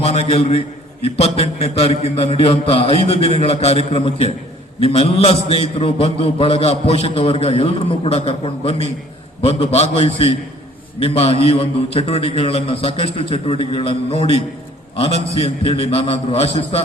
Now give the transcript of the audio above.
ಬಹುಮಾನ ಗೆಲ್ರಿ. 28ನೇ ತಾರೀಕಿಂದ ನಡೆಯುವಂತ 5 ದಿನಗಳ ಕಾರ್ಯಕ್ರಮಕ್ಕೆ ನಿಮ್ಮೆಲ್ಲ ಸ್ನೇಹಿತರು, ಬಂಧು ಬಳಗ, ಪೋಷಕ ವರ್ಗ ಎಲ್ಲರನ್ನೂ ಕೂಡ ಕರ್ಕೊಂಡು ಬನ್ನಿ. ಬಂದು ಭಾಗವಹಿಸಿ ನಿಮ್ಮ ಈ ಒಂದು ಚಟುವಟಿಕೆಗಳನ್ನ, ಸಾಕಷ್ಟು ಚಟುವಟಿಕೆಗಳನ್ನು ನೋಡಿ ಆನಂದಿಸಿ ಅಂತ ಹೇಳಿ ನಾನಾದ್ರೂ ಆಶಿಸ್ತಾ.